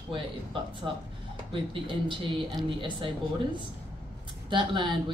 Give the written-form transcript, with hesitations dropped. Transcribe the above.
Where it butts up with the NT and the SA borders. That land was